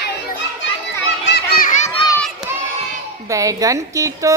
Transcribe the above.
बैगन की।